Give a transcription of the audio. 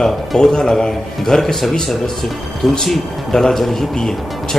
पौधा लगाएं। घर के सभी सदस्य तुलसी डला जल ही पिए।